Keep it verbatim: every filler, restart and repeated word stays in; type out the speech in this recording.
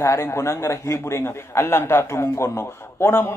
Garen ko nangara heburenga Allah nta tungun konno ona.